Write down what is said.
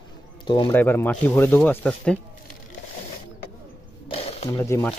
তো আমরা এবার মাটি ভরে দেবো আস্তে আস্তে। আমরা যে মাটি